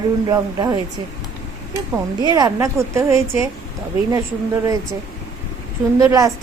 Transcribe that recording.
দারুণ রঙটা হয়েছে। মন দিয়ে রান্না করতে হয়েছে, তবেই না সুন্দর হয়েছে। সুন্দর লাস্ট।